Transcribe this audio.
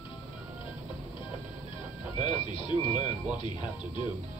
Percy soon learned what he had to do.